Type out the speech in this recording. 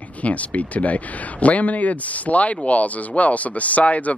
I can't speak today. Laminated slide walls as well, so the sides of